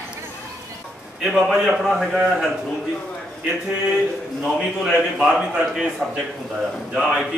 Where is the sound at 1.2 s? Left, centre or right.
Centre.